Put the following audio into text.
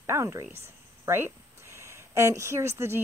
Boundaries, right? And here's the